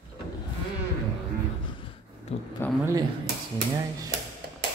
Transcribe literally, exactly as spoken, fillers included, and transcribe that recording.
Тут помыли, извиняюсь.